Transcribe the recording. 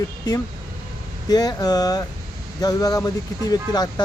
Team ते ज्या विभागामध्ये किती व्यक्ती लागतात.